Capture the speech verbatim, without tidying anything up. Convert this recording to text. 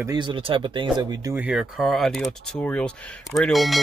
These are the type of things that we do here: car audio tutorials, radio.